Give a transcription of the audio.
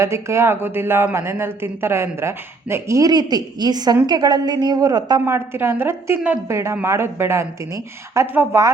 ಅದಕ್ಕೆ ಆಗೋದಿಲ್ಲ, ಮನೆಯಲ್ಲಿ ತಿಂತಾರೆ ಅಂದರೆ ಈ ರೀತಿ ಈ ಸಂಖ್ಯೆಗಳಲ್ಲಿ ನೀವು ವ್ರತ ಮಾಡ್ತೀರಾ ಅಂದರೆ ತಿನ್ನೋದು ಬೇಡ, ಮಾಡೋದು ಬೇಡ ಅಂತೀನಿ. ಅಥವಾ.